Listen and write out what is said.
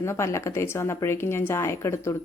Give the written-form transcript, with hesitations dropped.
പല്ലൊക്കെ തേച്ച് വന്നപ്പോഴേക്കും ഞാൻ ചായയൊക്കെ എടുത്തു കൊടുത്തു.